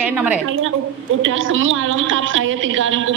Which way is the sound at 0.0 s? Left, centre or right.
Centre.